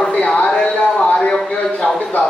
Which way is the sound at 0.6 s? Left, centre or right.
Left.